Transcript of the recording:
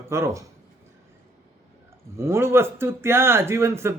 કરો. મૂળ વસ્તુ ત્યાં આજીવન.